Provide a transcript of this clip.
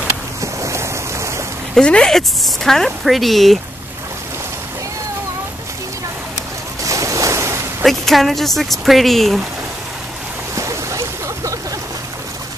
Isn't it? It's kind of pretty. Like, it kind of just looks pretty.